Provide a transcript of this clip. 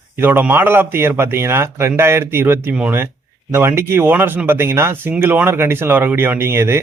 இதோட model of the year பார்த்தீங்கன்னா 2023. இந்த வண்டிக்கு ஓனர்ஸ்னு பார்த்தீங்கன்னா சிங்கிள் ஓனர் கண்டிஷனில் வரக்கூடிய வண்டிங்க இது.